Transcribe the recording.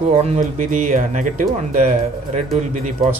One will be the negative and the red will be the positive.